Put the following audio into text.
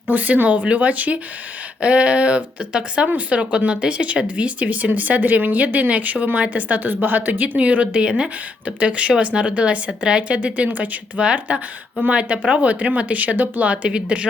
Усиновлювачі, так само 41 тисяча 280 гривень. Єдине, якщо ви маєте статус багатодітної родини, тобто якщо у вас народилася третя дитинка, четверта, ви маєте право отримати ще доплати від держави.